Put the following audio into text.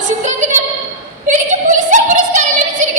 ചിത്രത്തിന് എനിക്ക് പുലിറ്റ്സർ പുരസ്കാരം ലഭിച്ചിരിക്കുന്നു.